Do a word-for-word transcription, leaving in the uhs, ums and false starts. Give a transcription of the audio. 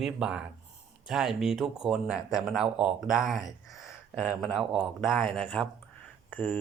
วิบาก ใช่มีทุกคนน่ะแต่มันเอาออกได้ เออมันเอาออกได้นะครับ คือ